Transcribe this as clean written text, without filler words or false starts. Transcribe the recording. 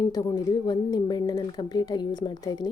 ತೊಗೊಂಡಿದ್ವಿ. ಒಂದು ನಿಂಬೆಹಣ್ಣನ್ನ ನಾನು ಕಂಪ್ಲೀಟಾಗಿ ಯೂಸ್ ಮಾಡ್ತಾಯಿದ್ದೀನಿ.